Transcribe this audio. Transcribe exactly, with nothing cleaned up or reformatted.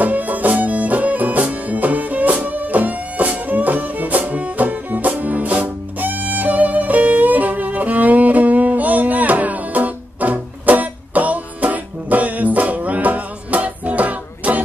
Oh, now, that old mess around. Mess around.